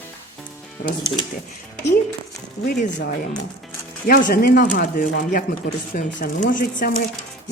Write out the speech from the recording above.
Розбити. І вирізаємо. Я вже не нагадую вам, як ми користуємося ножицями.